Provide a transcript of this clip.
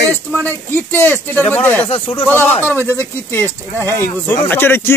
Test মানে কি test এটার মধ্যে, কলা পাতার মধ্যে যে কি টেস্ট এটা হ্যাঁ বুঝে। আচ্ছা, এটা কি?